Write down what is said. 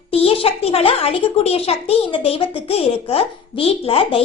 தீய சக்திகளை அழிக்கக்கூடிய சக்தி இந்த தெய்வத்துக்கு இருக்கு. வீட்டுல.